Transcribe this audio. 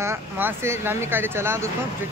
वहाँ से नीलामी कार्य चला है दोस्तों, जो।